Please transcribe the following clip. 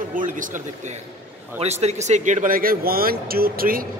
Gold घिस कर देखते हैं। और इस तरीके से एक गेट बनाया गया है, 1 2 3।